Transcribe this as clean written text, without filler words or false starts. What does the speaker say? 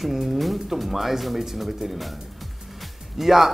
Muito mais na medicina veterinária. E a